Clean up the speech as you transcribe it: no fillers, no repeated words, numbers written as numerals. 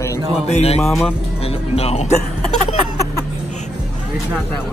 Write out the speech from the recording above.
My baby mama. No. It's not that.